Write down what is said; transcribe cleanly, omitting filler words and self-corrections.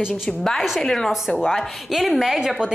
A gente baixa ele no nosso celular e ele mede a potência.